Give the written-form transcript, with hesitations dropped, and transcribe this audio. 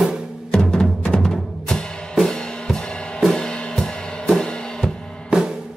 (no speech)